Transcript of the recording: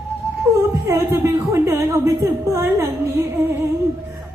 ว่าแพรวจะเป็นคนเดินออกไปจากบ้านหลังนี้เอง